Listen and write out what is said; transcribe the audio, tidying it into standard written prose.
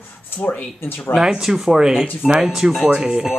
48 Enterprise. 9248. 9248.